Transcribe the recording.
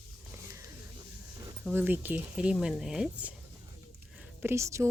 Великий ріменець.